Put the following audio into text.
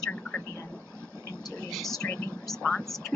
Caribbean and doing stranding response.